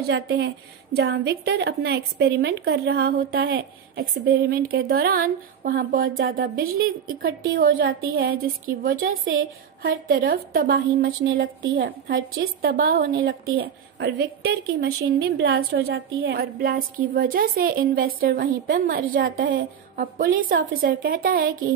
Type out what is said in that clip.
जाते हैं, जहां विक्टर अपना एक्सपेरिमेंट कर रहा होता है। एक्सपेरिमेंट के दौरान वहां बहुत ज़्यादा बिजली इकट्ठी हो जाती है, जिसकी वजह से हर तरफ तबाही मचने लगती है, हर चीज़ तबाह होने लगती है और विक्टर की मशीन भी ब्लास्ट हो जाती है और ब्लास्ट की वजह से इन्वेस्टर वहीं पर मर जाता है। और पुलिस ऑफिसर कहता है कि।